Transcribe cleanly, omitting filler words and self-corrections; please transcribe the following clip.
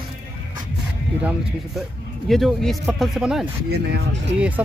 ये राम लक्ष्मण सीता, ये जो ये इस पत्थर से बना है ना, ये नया वाला, ये सब।